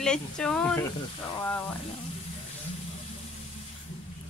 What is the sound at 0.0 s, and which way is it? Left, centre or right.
Speech, centre.